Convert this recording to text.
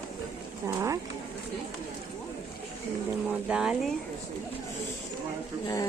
Так. Йдемо далі.